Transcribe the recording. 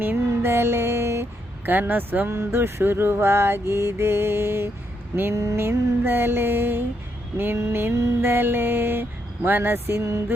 ನಿನ್ನಿಂದಲೇ ಕನಸೊಂದು ಶುರುವಾಗಿದೆ, ನಿನ್ನಿಂದಲೇ ನಿನ್ನಿಂದಲೇ ಮನಸ್ಸಿಂದು.